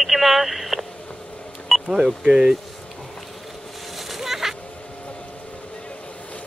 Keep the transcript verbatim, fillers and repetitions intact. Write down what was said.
行きます。はい、オッケー。